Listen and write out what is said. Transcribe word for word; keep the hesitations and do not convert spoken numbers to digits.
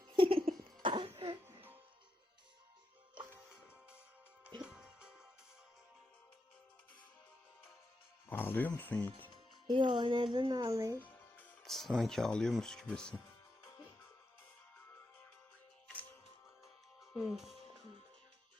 Ağlıyor musun Yiğit? Yo, neden ağlayayım? Sanki ağlıyormuş gibisin. Hı.